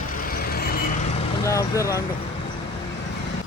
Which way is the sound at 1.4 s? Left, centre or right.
Centre.